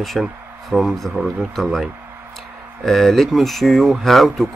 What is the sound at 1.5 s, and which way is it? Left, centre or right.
Speech, centre.